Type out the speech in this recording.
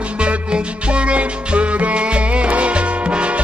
Me comprenderás.